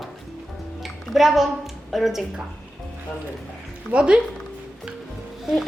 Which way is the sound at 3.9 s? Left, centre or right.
Centre.